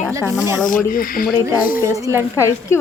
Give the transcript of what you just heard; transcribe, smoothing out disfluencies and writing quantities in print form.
കാരണം മുളക് പൊടി ഉപ്പും കൂടെ ഇട്ട് ആ ടേസ്റ്റിൽ കഴിക്കും.